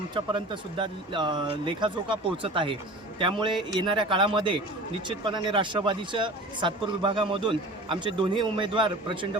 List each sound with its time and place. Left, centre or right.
0.3 s speech: centre